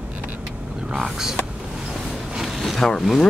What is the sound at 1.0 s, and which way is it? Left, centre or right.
Speech, centre.